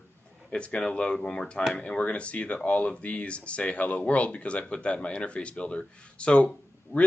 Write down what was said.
It's going to load one more time, and we're going to see that all of these say hello world because I put that in my interface builder. So really,